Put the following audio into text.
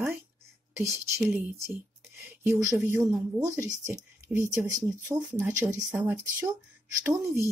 Тысячелетий. И уже в юном возрасте Витя Васнецов начал рисовать все, что он видит.